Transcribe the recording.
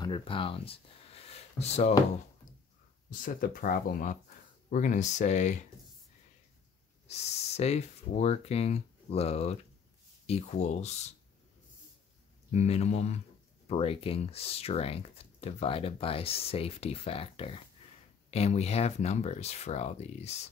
100 pounds. So we'll set the problem up. We're going to say safe working load equals minimum breaking strength divided by safety factor. And we have numbers for all these.